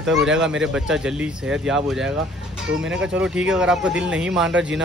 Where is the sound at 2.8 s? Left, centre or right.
Right.